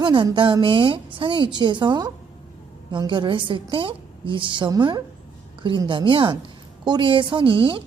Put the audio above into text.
그리고 난 다음에 산의 위치에서 연결을 했을 때 이 지점을 그린다면 꼬리의 선이